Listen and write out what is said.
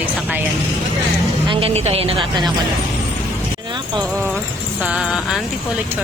Sakayan. Hanggang dito, ayan, natatanaw ko na. Ano ako sa Antipolo Church.